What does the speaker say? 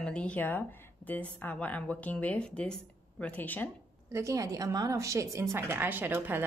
Here, these are what I'm working with this rotation. Looking at the amount of shades inside the eyeshadow palette,